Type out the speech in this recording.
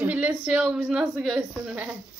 Bile şey olmuş, nasıl görsünler.